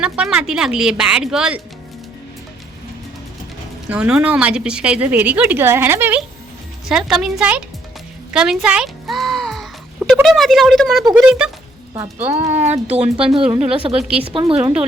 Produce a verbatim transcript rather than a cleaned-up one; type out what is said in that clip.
पण माती लागली आहे. Bad girl. No, no, no. माझी Prishka is a very good girl, है ना baby? Sir, come inside, come inside. कुठे कुठे माती लावली तुम्हाला? बघू दे एकदा. बाबा, दोन पण भरून ठेवलं, सगळं केस पण भरून ठेवलं.